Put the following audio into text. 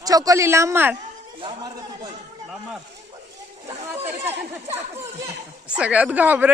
चकोली, लांब मार. सगळ्यात घाबरट.